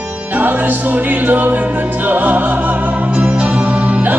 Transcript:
Now there's only love in the dark.